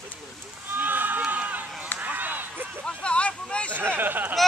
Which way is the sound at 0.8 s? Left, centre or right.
Right.